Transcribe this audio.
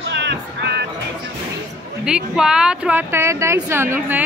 De 4 até 10 anos, né?